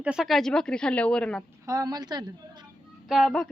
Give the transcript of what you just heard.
का सकाळची भाकरी खाल्ल्या वरणात? हा, मला चालेल. का भाकरी?